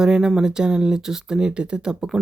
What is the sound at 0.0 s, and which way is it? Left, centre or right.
Speech, centre.